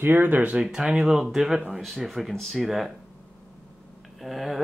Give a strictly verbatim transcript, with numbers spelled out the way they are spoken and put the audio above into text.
Here there's a tiny little divot. Let me see if we can see that. Uh,